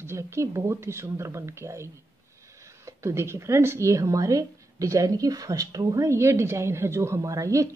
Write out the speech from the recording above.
जैकी बहुत ही सुंदर बन के आएगी। तो देखिए फ्रेंड्स, ये हमारे डिजाइन की फर्स्ट रो है। ये डिजाइन है जो हमारा ये।